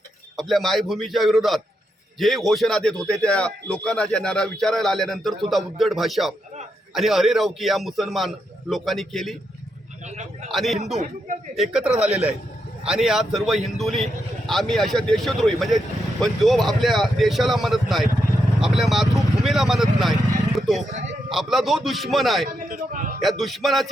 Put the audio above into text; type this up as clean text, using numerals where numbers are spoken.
आपल्या मायभूमीच्या विरोधात जे घोषणा देत होते त्या लोकांना ज्यांना विचारायला आल्यानंतर सुद्धा उद्धट भाषा आणि अरेरावकी या मुसलमान लोकांनी केली आणि हिंदू एकत्र झालेले आहेत. आणि आज सर्व हिंदूंनी आम्ही अशा देशद्रोही म्हणजे पण जो आपल्या देशाला मानत नाही, आपल्या मातृभूमीला मानत नाही, तो आपला जो दुश्मन आहे या दुश्मनाची.